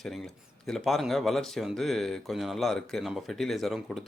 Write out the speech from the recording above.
சரிங்களா? இதில் பாருங்கள், வளர்ச்சி வந்து கொஞ்சம் நல்லா இருக்குது. நம்ம ஃபெர்டிலைசரும் கொடுத்து.